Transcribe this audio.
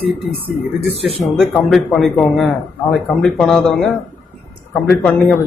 Registration வந்து complete பண்ணிக்கோங்க. நாளைக்கு கம்ப்ளீட் பண்ணாதவங்க கம்ப்ளீட் பண்ணீங்க.